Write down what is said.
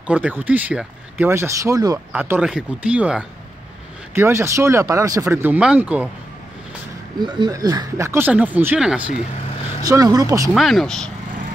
Corte de Justicia, que vaya solo a Torre Ejecutiva, que vaya solo a pararse frente a un banco. Las cosas no funcionan así. Son los grupos humanos.